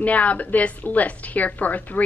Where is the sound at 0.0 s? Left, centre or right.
Left.